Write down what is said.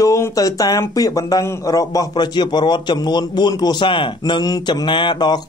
យោងទៅតាមពាក្យបណ្ដឹងរបស់ប្រជាពលរដ្ឋចំនួន4គ្រួសារ និងចំណាដ៏